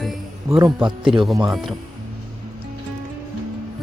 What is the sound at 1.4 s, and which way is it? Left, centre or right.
Speech, centre.